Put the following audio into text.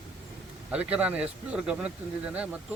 ಅದಕ್ಕೆ ನಾನು SP ಅವ್ರ ಗಮನಕ್ಕೆ ತಂದಿದ್ದೇನೆ ಮತ್ತು.